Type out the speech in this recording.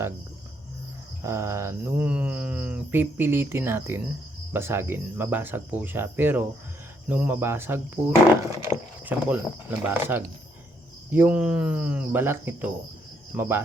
Nung pipilitin natin basagin, mabasag po siya. Pero nung mabasag po siya, example, nabasag yung balat nito, mabasag.